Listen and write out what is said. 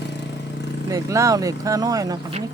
เลขเล่าวเลขข้าน้อยเนาะค่ะมี